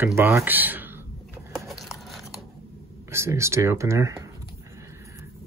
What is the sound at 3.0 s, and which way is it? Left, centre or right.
Speech, centre.